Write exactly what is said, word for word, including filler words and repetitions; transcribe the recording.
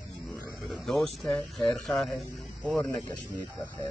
दोस्त है, खैरख्वाह है और न कश्मीर का खैर।